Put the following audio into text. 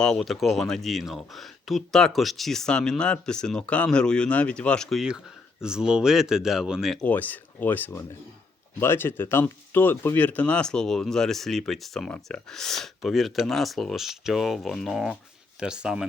Такого надійного. Тут також ті самі надписи, але камерою навіть важко їх зловити, де вони. Ось, ось вони. Бачите, там то, повірте на слово, зараз сліпить сама ця. Повірте на слово, що воно те ж саме.